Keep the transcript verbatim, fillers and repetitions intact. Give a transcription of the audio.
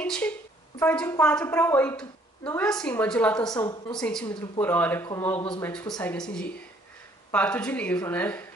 Vai de quatro para oito. Não é assim uma dilatação um centímetro por hora, como alguns médicos seguem assim de parto de livro, né?